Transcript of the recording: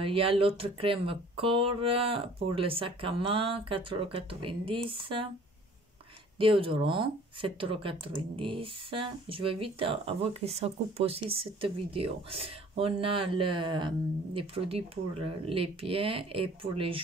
Il y a l'autre crème corps pour le sac à main, 4,90 €. Déodorant, 7,90 €. Je vais vite avant que ça coupe aussi cette vidéo. On a les produits pour les pieds et pour les